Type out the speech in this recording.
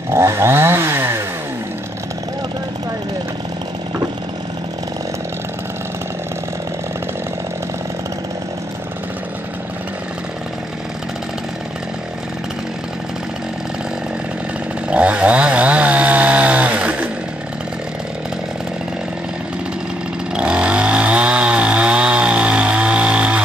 (no speech)